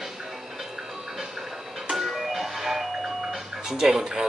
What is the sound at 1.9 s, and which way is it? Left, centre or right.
Music, centre.